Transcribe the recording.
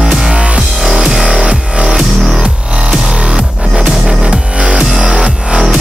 (no speech)